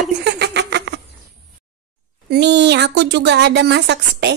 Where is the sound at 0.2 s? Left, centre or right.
Right.